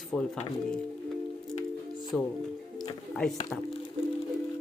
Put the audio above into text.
Full family. So, I stop.